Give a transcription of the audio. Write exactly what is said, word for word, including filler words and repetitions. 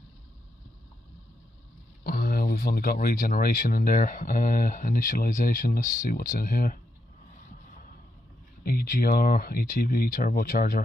Uh, we've only got regeneration in there. Uh, initialization, let's see what's in here. E G R, E T B, turbocharger.